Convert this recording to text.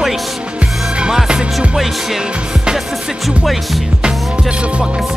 My situation, just a situation, just a fucking.